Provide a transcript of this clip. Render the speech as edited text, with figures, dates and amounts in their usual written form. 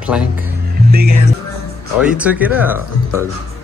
Plank. Big ass. Oh, you took it out.